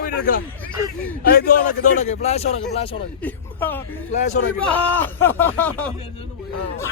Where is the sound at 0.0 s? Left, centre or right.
Left.